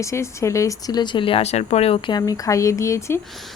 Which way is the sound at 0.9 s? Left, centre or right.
Left.